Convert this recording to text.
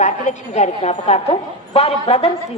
రాజ్యలక్ష్మి గారి జ్ఞాపకార్థం వారి బ్రదర్ శ్రీ.